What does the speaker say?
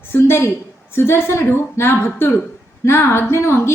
సుందరి, సుదర్శనుడు నా భక్తుడు. నా ఆజ్ఞను.